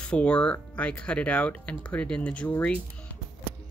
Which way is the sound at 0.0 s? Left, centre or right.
Left.